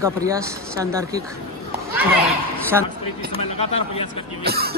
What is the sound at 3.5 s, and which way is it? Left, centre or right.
Speech, centre.